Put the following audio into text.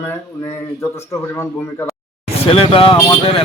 উনি যথেষ্ট পরিমাণ ভূমিকা। ছেলেটা আমাদের।